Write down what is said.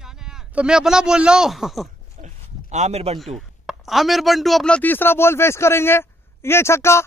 तो मैं अपना बोल रहा हूँ। आमिर बंटू। आमिर बंटू अपना तीसरा बॉल फेस करेंगे। ये छक्का।